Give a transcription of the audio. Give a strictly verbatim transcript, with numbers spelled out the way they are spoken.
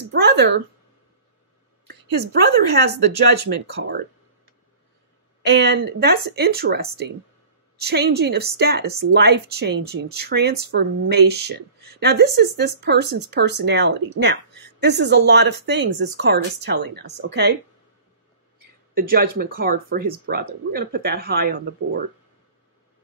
Brother, his brother has the Judgment card. And that's interesting. Changing of status, life-changing, transformation. Now, this is this person's personality. Now, this is a lot of things this card is telling us, okay? The Judgment card for his brother. We're gonna put that high on the board.